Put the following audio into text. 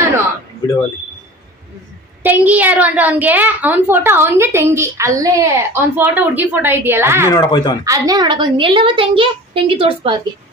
ಬಿಡುವಲ್ಲಿ. ತಂಗಿ ಯಾರು ಅಂದ್ರೆ ಅವನ್ಗೆ ಅವನ್ ಫೋಟೋ, ಅವನ್ಗೆ ತಂಗಿ ಅಲ್ಲೇ ಅವನ್ ಫೋಟೋ ಹುಡ್ಗಿ ಫೋಟೋ ಇದೆಯಲ್ಲ, ನೋಡಕ್ ಹೋಯ್ತವನ್. ಅದನ್ನೇ ನೋಡಕ್ ಹೋಗ್. ಎಲ್ಲವ ತಂಗಿ, ತಂಗಿ ತೋರ್ಸ್ಬಾರ್ಗೆ.